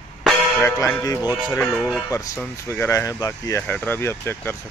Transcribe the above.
Track line की बहुत सारे लो पर्सन्स वगैरह हैं। बाकी ये हेडरा भी आप चेक कर सकते।